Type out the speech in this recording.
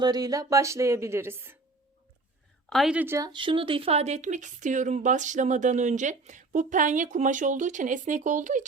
Başlayabiliriz. Ayrıca şunu da ifade etmek istiyorum başlamadan önce. Bu penye kumaş olduğu için, esnek olduğu için.